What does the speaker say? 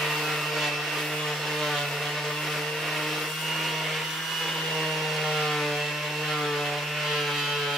(no speech)